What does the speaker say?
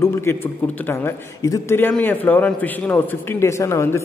Duplicate food கொடுத்துட்டாங்க. இது தெரியாமல் என் ஃப்ளவர் அண்ட் ஃபிஷ்ஷுக்கு நான் ஒரு 15 டேஸாக நான் வந்து